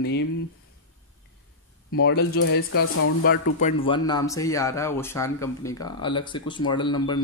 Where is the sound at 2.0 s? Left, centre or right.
Left.